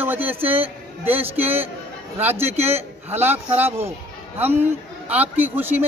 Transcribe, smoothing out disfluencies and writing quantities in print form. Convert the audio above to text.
वजह से देश के, राज्य के हालात ख़राब हो। हम आपकी खुशी में।